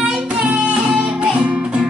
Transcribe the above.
My favorite.